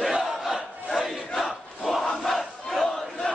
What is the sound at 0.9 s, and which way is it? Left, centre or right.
Crowd, centre.